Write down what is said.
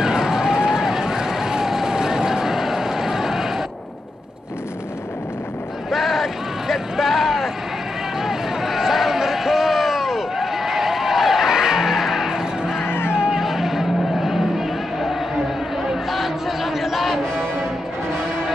Back! Get back! Sound the recall! Lancers on your left!